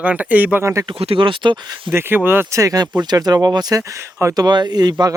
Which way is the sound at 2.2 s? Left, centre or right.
Right.